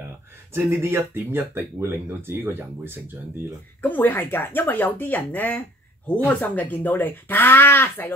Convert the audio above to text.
即係呢啲一點一滴會令到自己個人會成長啲咯。咁會係㗎，因為有啲人咧好開心嘅見到你，啊細佬。